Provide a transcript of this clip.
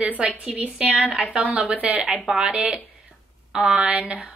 This like TV stand, I fell in love with it. I bought it on